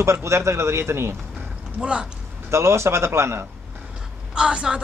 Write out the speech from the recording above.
Superpoder t'agradaria tenir? Volar. Taló o sabata plana? Ah, sabata.